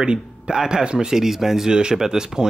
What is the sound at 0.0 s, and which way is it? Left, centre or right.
A man's voice, right.